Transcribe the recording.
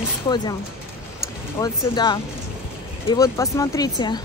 Сходим вот сюда. И вот посмотрите.